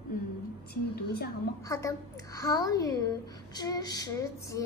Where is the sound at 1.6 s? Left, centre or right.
Centre.